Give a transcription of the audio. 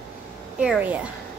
area.